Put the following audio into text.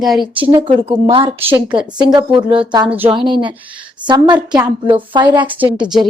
గారి చిన్న కొడుకు మార్క్ శంకర్ సింగపూర్ లో తాను జాయిన్ అయిన సమ్మర్ క్యాంప్ లో ఫైర్ యాక్సిడెంట్ జరిగి.